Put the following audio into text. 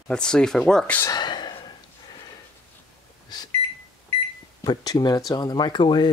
Let's see if it works. Just put 2 minutes on the microwave.